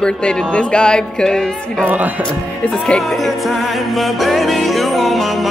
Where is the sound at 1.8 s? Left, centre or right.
Right.